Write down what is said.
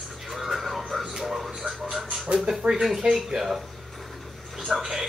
Healer, and then I'll try to solo with Cyclone Where'd the freaking cake go? It's okay.